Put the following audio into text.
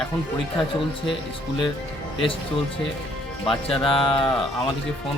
এখন পরীক্ষা চলছে, স্কুলের টেস্ট চলছে, বাচ্চারা আমাদেরকে ফোন।